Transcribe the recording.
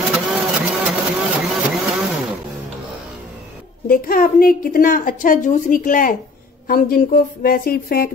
देखा आपने कितना अच्छा जूस निकला है। हम जिनको वैसे ही फेंक